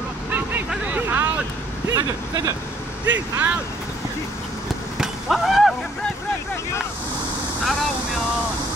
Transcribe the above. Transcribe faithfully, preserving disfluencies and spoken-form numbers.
사이드 사이드. 따라오면.